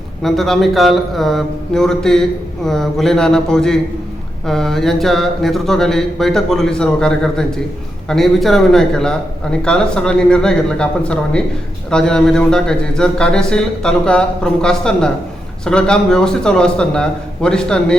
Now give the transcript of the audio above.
नंतर आम्ही काल निवृत्ती घुले नाना फौजी यांच्या नेतृत्वाखाली बैठक बोलवली सर्व कार्यकर्त्यांची आणि विचारविनिमय केला आणि कालच सगळ्यांनी निर्णय घेतला की आपण सर्वांनी राजीनामे देऊन टाकायचे. जर कार्यशील तालुका प्रमुख असताना, सगळं काम व्यवस्थित चालू असताना वरिष्ठांनी.